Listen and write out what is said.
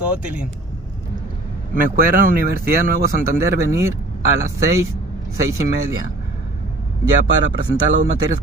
Todo, Tilín. Me fuera a la Universidad Nuevo Santander venir a las 6, 6:30. Ya para presentar las dos materias.